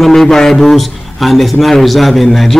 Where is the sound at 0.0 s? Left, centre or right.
Centre.